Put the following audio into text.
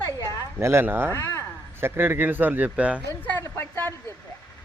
అయ్యా. నెలనా? సెక్రటరీకి ఎన్నిసార్లు చెప్పా? ఎన్నిసార్లు? 10 సార్లు చెప్పా.